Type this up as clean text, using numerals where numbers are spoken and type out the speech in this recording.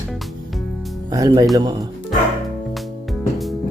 Mahal, Milo mo, oh.